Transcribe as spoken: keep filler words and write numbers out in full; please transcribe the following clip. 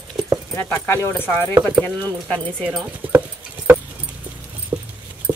ஏன்னா தக்காளியோட சாரே பார்த்திங்கன்னா நமக்கு தண்ணி சேரும்.